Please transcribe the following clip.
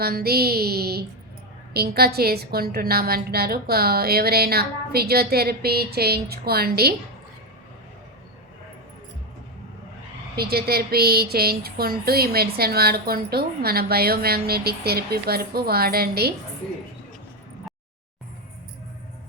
మంది ఇంకా చేసుకుంటున్నాం అంటున్నారు. ఎవరైనా ఫిజియోథెరపీ చేయించుకోండి. ఫిజియోథెరపీ చేయించుకుంటూ ఈ మెడిసిన్ వాడుకుంటూ మన బయోమ్యాగ్నెటిక్ థెరపీ పరుపు వాడండి.